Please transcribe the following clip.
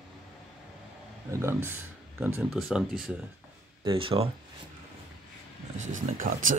Ja, ganz, ganz interessant, diese Deisho. Es ist eine Katze.